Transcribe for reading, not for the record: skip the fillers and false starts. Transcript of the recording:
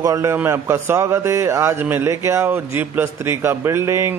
में आपका स्वागत है। आज मैं लेके आया हूँ G+3 का बिल्डिंग।